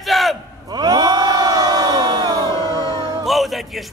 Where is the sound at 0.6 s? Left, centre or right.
Right.